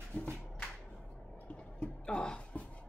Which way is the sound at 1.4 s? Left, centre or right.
Left.